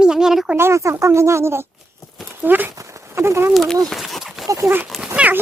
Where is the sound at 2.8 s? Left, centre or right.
Right.